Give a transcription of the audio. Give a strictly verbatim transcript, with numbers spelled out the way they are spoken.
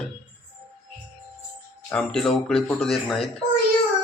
आमटीला उकळी फुटू देत नाहीत.